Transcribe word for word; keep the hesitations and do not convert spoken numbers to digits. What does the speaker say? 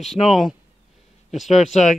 Snow, it starts uh,